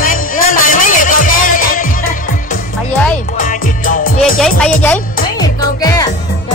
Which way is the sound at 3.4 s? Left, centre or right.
Left.